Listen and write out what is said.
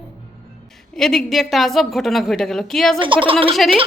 এদিক দিয়ে একটা আজব ঘটনা ঘটে গেল। কি আজব ঘটনা মিশারি?